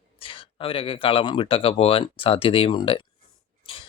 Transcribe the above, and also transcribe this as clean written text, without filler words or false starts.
അവരൊക്കെ കളം വിട്ടൊക്കെ പോകാൻ സാധ്യതയുമുണ്ട്.